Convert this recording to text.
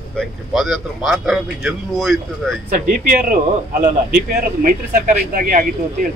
Thank you. ಪಾದಯಾತ್ರೆ ಮಾತಾಡೋದು ಎಲ್ಲಿ ಹೋಯ್ತದೆ? ಸರ್, DPR ಅಲ್ಲಲ್ಲ, DPR ಮೈತ್ರಿ ಸರ್ಕಾರ ಇದ್ದಾಗೆ ಆಗಿತ್ತು ಅಂತ ಹೇಳ್ತಾರೆ.